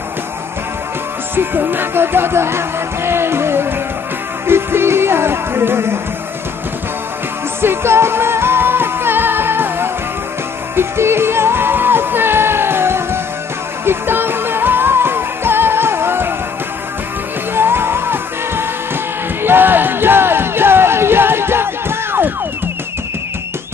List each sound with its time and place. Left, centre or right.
1.3 s music: right
7.6 s music: right
17.6 s music: right